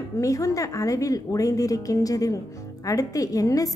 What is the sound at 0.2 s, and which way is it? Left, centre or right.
A woman's voice, left.